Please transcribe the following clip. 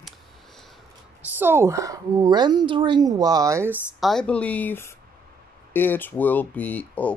So, rendering wise, I believe it will be